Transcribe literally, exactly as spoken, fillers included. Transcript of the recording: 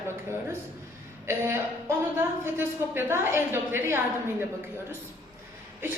Bakıyoruz. Ee, onu da fetoskop ya da el dopleri yardımıyla bakıyoruz.